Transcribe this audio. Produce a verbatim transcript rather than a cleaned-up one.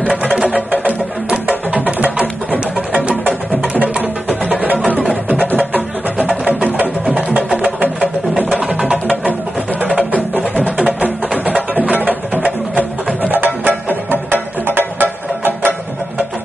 (no speech)